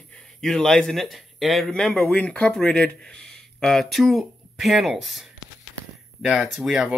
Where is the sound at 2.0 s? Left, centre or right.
Left.